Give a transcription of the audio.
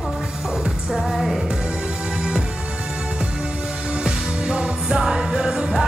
Hold tight. Come tight, there's a